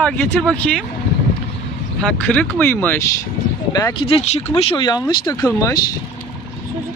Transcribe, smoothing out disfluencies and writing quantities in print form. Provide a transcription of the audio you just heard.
Getir bakayım. Ha, kırık mıymış? Belki de çıkmış o, yanlış takılmış.